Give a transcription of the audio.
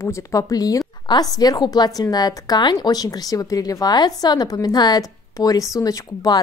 Будет поплин, а сверху плательная ткань, очень красиво переливается, напоминает по рисуночку.